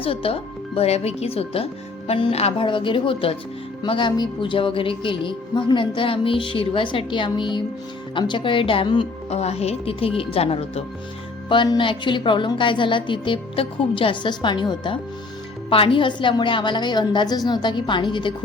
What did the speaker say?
होतं, बऱ्यापैकीच होतं, पण आभाळ वगैरे होतंच. मग आम्ही पूजा वगैरे केली. मग नंतर आम्ही शिरवासाठी आम्ही आमच्याकडे डॅम आहे तिथे जाणार होतो. पण ॲक्च्युली प्रॉब्लेम काय झाला, तिथे तर खूप जास्तच पाणी होतं. पाणी असल्यामुळे आम्हाला काही अंदाजच नव्हता की पाणी तिथे खूप.